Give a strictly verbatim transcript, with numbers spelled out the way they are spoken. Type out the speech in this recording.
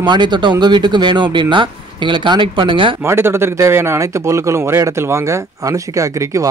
மாடி தோட்டம் உங்கள் வீட்டுக்கும் வேணும் அப்படின்னா எங்களை கான்டாக்ட் பண்ணுங்கள். மாடி தோட்டத்திற்கு தேவையான அனைத்து பொருட்களும் ஒரே இடத்தில் வாங்க அனுஷிகா அக்ரிக்கு.